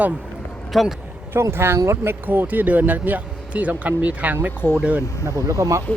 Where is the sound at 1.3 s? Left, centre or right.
Right.